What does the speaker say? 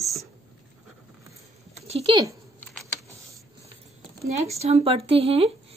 ठीक है, नेक्स्ट हम पढ़ते हैं।